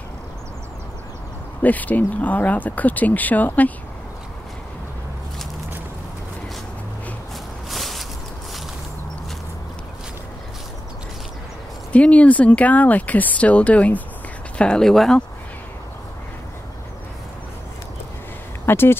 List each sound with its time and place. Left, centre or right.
1.6 s speech: left
7.7 s a sound: centre
11.9 s speech: centre
18.7 s speech: left